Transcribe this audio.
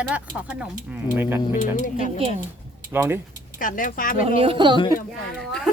ว่าขอขนม ไม่กัดไม่กัด กินเก่ง ลองดิ กัดแล้วฟ้าไม่ ลองนิ้ว ลอง